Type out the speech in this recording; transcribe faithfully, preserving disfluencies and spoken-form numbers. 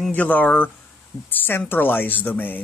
Singular centralized domain.